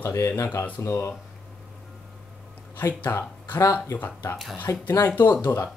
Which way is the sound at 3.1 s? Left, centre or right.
Left.